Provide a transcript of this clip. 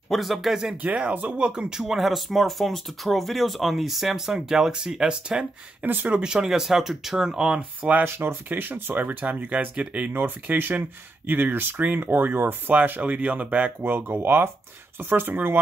What is up, guys and gals? Welcome to One How to Smartphones tutorial videos on the Samsung Galaxy S10. In this video, I'll be showing you guys how to turn on flash notifications. So every time you guys get a notification, either your screen or your flash LED on the back will go off. So the first thing we're going to want